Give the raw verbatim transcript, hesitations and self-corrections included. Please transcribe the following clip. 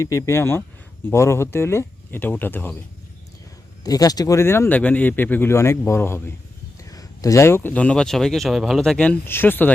পেঁপে আমার বড় হতে হলে এটা উঠাতে হবে। এই কাজটি করে দিলাম, দেখবেন এই পেঁপেগুলি অনেক বড় হবে। তো যাই হোক, ধন্যবাদ সবাইকে, সবাই ভালো থাকেন, সুস্থ থাকেন।